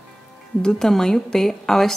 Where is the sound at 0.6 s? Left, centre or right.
Centre.